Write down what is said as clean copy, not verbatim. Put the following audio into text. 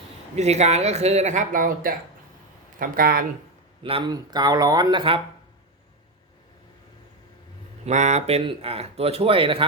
วิธีการก็คือนะครับ เราจะ ทำการนำกาวร้อนนะครับ มาเป็นตัวช่วยนะครับ